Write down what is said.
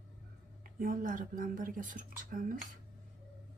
Yonlari bilan birga surib chiqamiz.